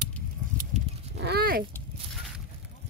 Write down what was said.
Ai.